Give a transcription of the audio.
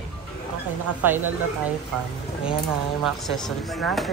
Okay, naka-final na tayo, fam. Ayan na yung mga accessories natin.